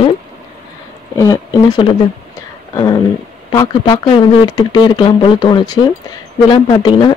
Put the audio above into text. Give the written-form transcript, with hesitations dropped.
என்ன சொல்கிறது, பார்க்க பார்க்க வந்து எடுத்துக்கிட்டே இருக்கலாம் போல் தோணுச்சு. இதெல்லாம் பார்த்தீங்கன்னா.